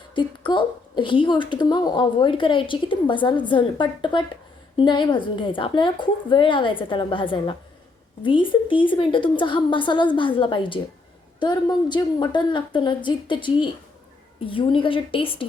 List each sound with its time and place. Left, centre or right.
0.1 s a woman's voice: centre